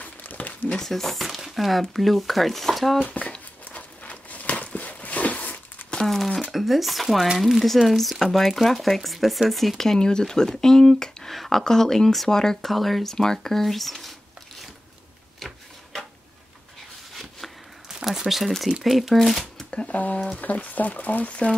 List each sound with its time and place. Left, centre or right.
0.0 s a sound: left
0.7 s speech: centre
3.1 s speech: left
3.6 s a sound: left
6.0 s speech: centre
9.9 s speech: centre
17.8 s a sound: centre
18.8 s speech: centre
19.9 s speech: left